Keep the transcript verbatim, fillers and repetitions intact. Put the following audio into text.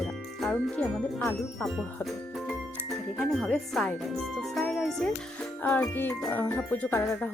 কারণ কি আমাদের আলুর পাঁপড় হবে। আর এখানে হবে ফ্রাইড রাইস। তো ফ্রাইড রাইসের আর কি সব কিছু কাটা টাটা।